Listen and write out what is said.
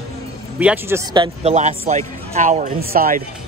We actually just spent the last like hour inside.